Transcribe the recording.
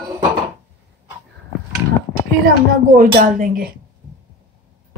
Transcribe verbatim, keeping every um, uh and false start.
फिर हम ना गोश्त डाल देंगे।